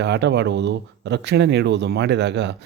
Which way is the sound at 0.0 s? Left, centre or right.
Right.